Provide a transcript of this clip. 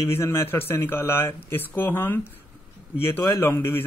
Division method से निकाला है। इसको हम, ये तो है लॉन्ग डिवीजन।